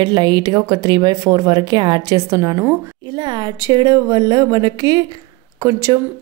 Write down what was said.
లైట్గా ఒక 3/4 వరకు యాడ్ చేస్తున్నాను. ఇలా యాడ్ చేయడం వల్ల మనకి కొంచెం